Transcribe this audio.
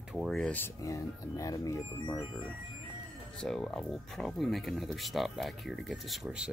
Victorious and Anatomy of a Murder. So I will probably make another stop back here to get the Scorsese.